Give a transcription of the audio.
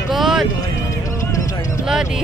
God. Bloody.